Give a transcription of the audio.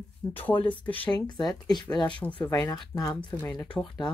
Ein tolles Geschenkset. Ich will das schon für Weihnachten haben, für meine Tochter.